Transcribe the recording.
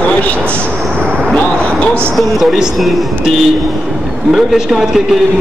Rechts nach Osten Solisten die Möglichkeit gegeben.